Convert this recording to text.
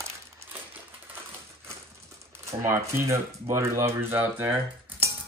For my peanut butter lovers out there.